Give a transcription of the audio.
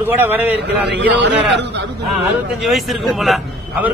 கூட வரவேற்கிறார். இரவு நேரம் 65 வயசு இருக்கும் போல. அவர்.